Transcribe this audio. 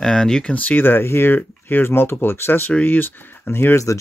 And you can see that here's multiple accessories, and here's the